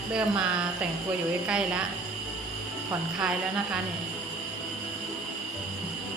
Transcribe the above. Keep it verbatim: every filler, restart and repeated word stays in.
เริ่มมาแต่งตัวอยู่ใกล้ๆแล้ว ผ่อนคลายแล้วนะคะเนี่ย